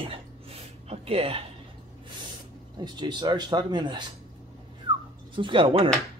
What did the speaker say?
Heck yeah. Thanks, J Sarge. Talking me into this. So we've got a winner.